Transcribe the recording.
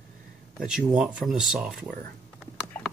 that you want from the software.